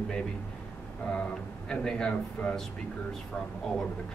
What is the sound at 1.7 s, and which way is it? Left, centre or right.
Speech, centre.